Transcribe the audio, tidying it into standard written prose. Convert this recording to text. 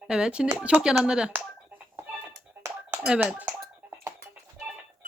Evet, şimdi çok yananları. Evet.